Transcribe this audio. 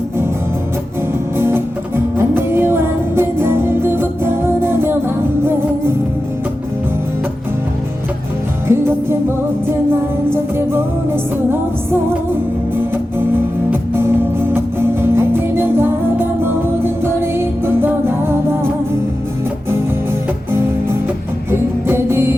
안 돼요, 안 돼. 나를 두고 떠나면 안 돼. 그렇게 못해. 날 절대 보낼 순 없어. 갈 테면 가봐. 모든 걸 잊고 떠나봐. 그때.